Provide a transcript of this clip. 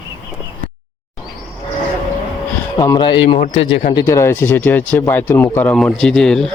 আমরা এই মুহূর্তে যেখানটিতে রয়েছে সেটি হচ্ছে বায়তুল মোকাররম মসজিদের।